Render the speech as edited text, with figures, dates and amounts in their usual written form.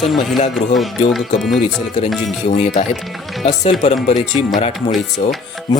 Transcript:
महिला गृह उद्योग कबनूर इचलकरंजी घेऊन येत आहेत अस्सल परंपरेची मराठमोळी चव.